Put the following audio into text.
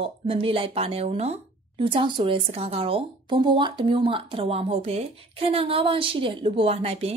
မမေ့လိုက်ပါနဲ့ဦးနော်။လူကြောက်ဆိုတဲ့စကားကတော့ဘုံဘဝတစ်မျိုးမှတရဝမဟုတ်ပဲခန္ဓာ၅ပါးရှိတဲ့လူဘဝ၌ပင်။